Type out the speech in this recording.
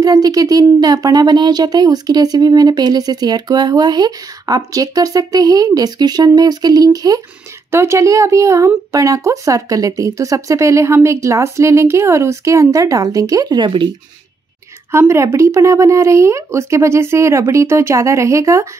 संक्रांति के दिन पना बनाया जाता है, उसकी रेसिपी मैंने पहले से शेयर किया हुआ है, आप चेक कर सकते हैं, डिस्क्रिप्शन में उसके लिंक है। तो चलिए अभी हम पना को सर्व कर लेते हैं। तो सबसे पहले हम एक ग्लास ले लेंगे और उसके अंदर डाल देंगे रबड़ी। हम रबड़ी पना बना रहे हैं, उसके वजह से रबड़ी तो ज़्यादा रहेगा।